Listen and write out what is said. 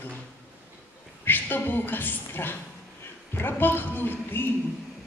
Чтобы у костра, пропахнув дымом,